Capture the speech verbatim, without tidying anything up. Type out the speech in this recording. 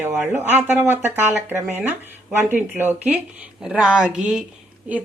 వాళ్ళు. ఆ తర్వాత కాలక్రమేణా వంటింట్లోకి రాగి.